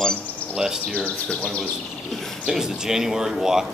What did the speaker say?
Last year when it was, I think it was the January walk.